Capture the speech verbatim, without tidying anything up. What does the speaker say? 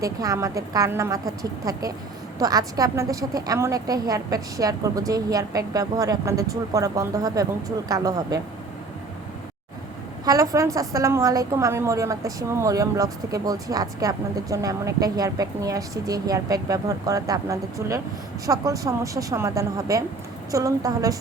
দেখে আমাদের কান্না মাথা ঠিক থাকে। তো আজকে আপনাদের সাথে এমন একটা hair pack share করব যে হেয়ার প্যাক ব্যবহারে আপনাদের চুল পড়া বন্ধ হবে এবং চুল কালো হবে। হ্যালো ফ্রেন্ডস, আসসালামু আলাইকুম। আমি মরিয়ম আক্তার শিমু, মরিয়ম ব্লগস থেকে বলছি। আজকে আপনাদের জন্য এমন একটা হেয়ার প্যাক নিয়ে আসছি যে হেয়ার প্যাক ব্যবহার করাতে আপনাদের চুলের সকল সমস্যার সমাধান হবে। চলুন তাহলে।